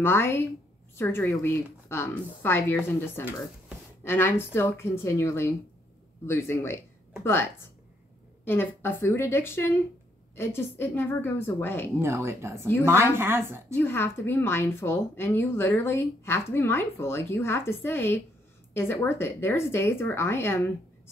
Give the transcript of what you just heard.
My surgery will be 5 years in December, and I'm still continually losing weight. But in a food addiction, it never goes away. No, it doesn't. Mine hasn't. You have to be mindful, and you literally have to be mindful. Like, you have to say, is it worth it? There's days where I am